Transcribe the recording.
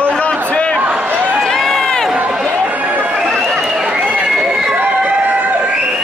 Well done, Tim!